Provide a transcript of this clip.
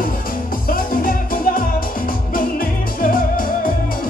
Waar kom jij vandaan? Mijn liefde.